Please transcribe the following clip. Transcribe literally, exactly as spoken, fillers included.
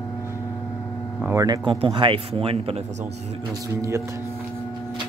Agora, né, compra um iPhone pra nós fazer uns, uns vinhetas.